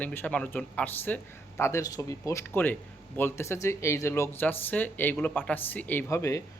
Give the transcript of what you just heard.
বিষয়ে মানুষজন আসছে, তাদের ছবি পোস্ট করে বলতেছে যে এই যে লোক যাচ্ছে, এইগুলো পাঠাচ্ছি, এইভাবে।